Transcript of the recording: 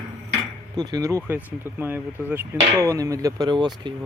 Тут він рухається, тут має бути зашплінтований, ми для перевозки його.